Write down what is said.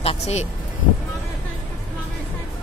Taksi.